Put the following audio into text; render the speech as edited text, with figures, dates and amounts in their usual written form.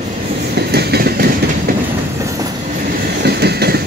(no speech)